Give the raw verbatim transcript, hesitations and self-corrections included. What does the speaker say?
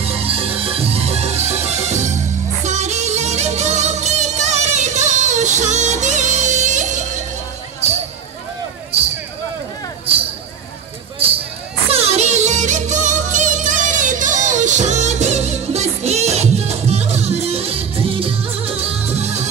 सारे लड़कों की कर दो शादी, सारे लड़कों की कर दो शादी, बस एक।